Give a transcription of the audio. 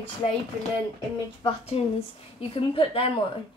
Image label and image buttons, you can put them on.